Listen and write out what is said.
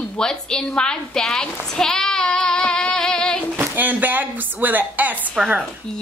What's in my bag tag? And bags with an S for her.